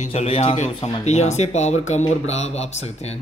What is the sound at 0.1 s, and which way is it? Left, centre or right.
Speech, left.